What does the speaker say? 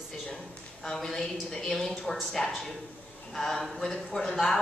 Decision relating to the Alien Tort Statute, where the court allowed